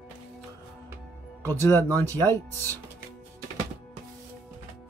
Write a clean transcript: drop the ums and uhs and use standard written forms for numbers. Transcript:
Godzilla 98.